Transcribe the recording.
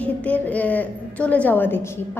চলে যাওয়া দেখি।